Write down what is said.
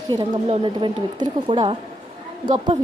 రంగంలో ఉన్నటువంటి వ్యక్తులకు కూడా గొప్ప.